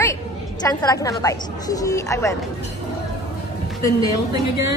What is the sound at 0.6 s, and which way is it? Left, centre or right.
A woman's voice, centre.